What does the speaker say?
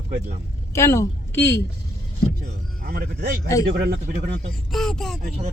করে দিলাম। কেন কি? আমার এই ভিডিও করেন না তো, ভিডিও করেন না তো। আমি।